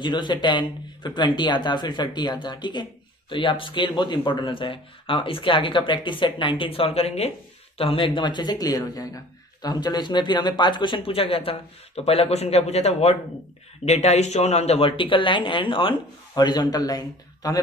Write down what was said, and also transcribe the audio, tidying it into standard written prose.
0 से 10, फिर 20 आता, फिर 30 आता, ठीक है। तो ये आप स्केल बहुत इंपॉर्टेंट होता है। हाँ, इसके आगे का practice set 19 solve करेंगे तो हमें एकदम अच्छे से क्लियर हो जाएगा। तो हम चलो इसमें फिर हमें 5 क्वेश्चन पूछा गया था। तो पहला क्वेश्चन क्या पूछा था, what data is shown on the vertical line and on horizontal line. तो हमें